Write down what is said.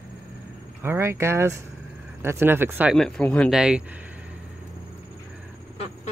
Alright guys, that's enough excitement for one day.